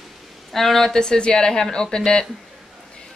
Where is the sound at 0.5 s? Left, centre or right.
Centre.